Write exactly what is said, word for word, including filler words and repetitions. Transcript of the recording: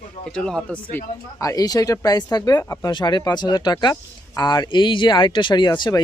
এটা হলো হাতার স্লিভ। আর এই শাড়িটার প্রাইস থাকবে আপনার সাড়ে পাঁচ হাজার টাকা। আর এই যে আরেকটা শাড়ি আছে বা।